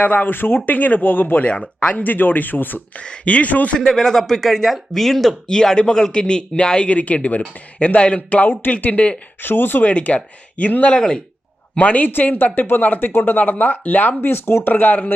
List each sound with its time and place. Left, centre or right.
0.0 s speech: left
1.5 s speech: left
1.9 s speech: left
3.0 s speech: left
3.8 s speech: centre
5.5 s speech: centre
6.9 s speech: left
9.4 s speech: left
9.8 s speech: left
10.9 s speech: left
11.8 s speech: left
14.2 s speech: left
14.6 s speech: left